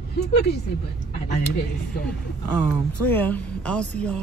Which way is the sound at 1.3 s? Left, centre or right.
Left.